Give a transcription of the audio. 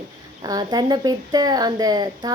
தன்னை பெற்ற அந்த.